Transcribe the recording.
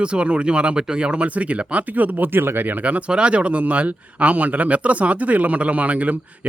പറഞ്ഞ് ഒഴിഞ്ഞു മാറാൻ പറ്റുമെങ്കിൽ അവിടെ മത്സരിക്കില്ല. പാർട്ടിക്കും അത് ബോധ്യമുള്ള കാര്യമാണ്. കാരണം സ്വരാജ് അവിടെ നിന്നാൽ ആ മണ്ഡലം എത്ര സാധ്യതയുള്ള മണ്ഡലമാണെങ്കിലും